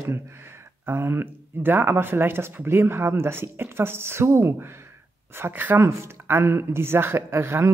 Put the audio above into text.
Da aber vielleicht das Problem haben, dass sie etwas zu verkrampft an die Sache